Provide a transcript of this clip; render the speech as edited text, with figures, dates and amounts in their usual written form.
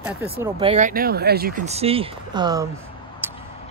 At this little bay right now, as you can see.